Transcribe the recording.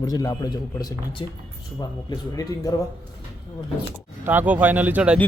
પડશે, એટલે આપણે જવું પડશે નીચે. સુભાન મોકલીશું એડિટિંગ કરવા. ટાંકો ફાઇનલી ચડાવી.